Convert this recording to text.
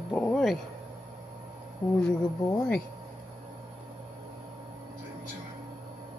Boy. Who's a good boy? Take me to him.